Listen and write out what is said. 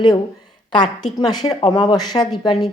হলেও কার্তিক মাসের অমাবস্যা।